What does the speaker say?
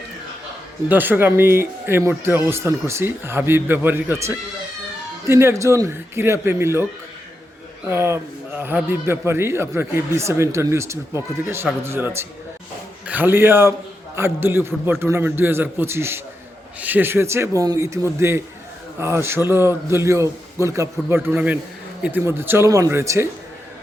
দর্শক, আমি এই মুহূর্তে অবস্থান করছি হাবিব ব্যাপারীর কাছে। তিনি একজন ক্রীড়াপ্রেমী লোক। হাবিব ব্যাপারী, আপনাকে B7 news টিভির পক্ষ থেকে স্বাগত জানাচ্ছি। খালিয়া ৮ দলীয় ফুটবল টুর্নামেন্ট 2025 শেষ হয়েছে এবং ইতিমধ্যে 16 দলীয় gold cup football tournament ইতিমধ্যে চলমান রয়েছে।